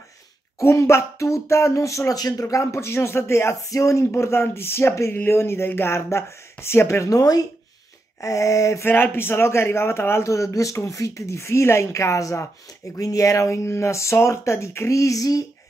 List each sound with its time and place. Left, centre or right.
0.6 s speech: left
3.7 s speech: left
5.1 s speech: left
7.1 s speech: left
8.2 s speech: left
8.8 s speech: left